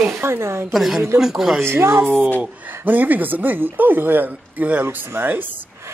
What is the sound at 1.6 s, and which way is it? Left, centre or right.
Speech, right.